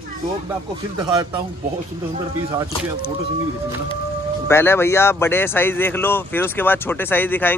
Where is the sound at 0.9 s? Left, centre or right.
Centre.